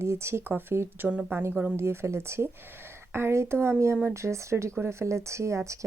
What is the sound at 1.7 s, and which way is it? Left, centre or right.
Speech, right.